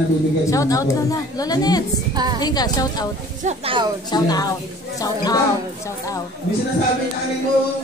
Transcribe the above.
Shout out, Lola. Lola Nets. Tingka, shout out. Shout out. Shout out. Shout out. Shout out. May sinasabi nanay mo.